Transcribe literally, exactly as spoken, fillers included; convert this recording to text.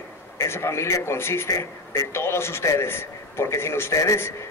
Esa familia consiste de todos ustedes, porque sin ustedes